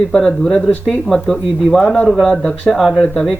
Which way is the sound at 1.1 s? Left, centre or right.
Centre.